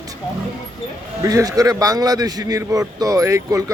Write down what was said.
বিশেষ করে বাংলাদেশি নির্ভর তো এই কলকাতা।